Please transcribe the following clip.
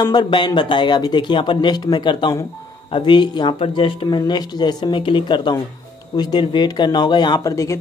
Number ban बताएगा। अभी देखिए यहाँ पर नेक्स्ट मैं करता हूँ, अभी यहाँ पर जस्ट मैं नेक्स्ट जैसे मैं क्लिक करता हूँ कुछ देर वेट करना होगा। यहाँ पर देखिए।